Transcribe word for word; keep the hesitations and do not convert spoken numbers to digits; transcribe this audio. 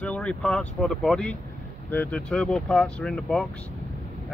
Auxiliary parts for the body, the, the turbo parts are in the box.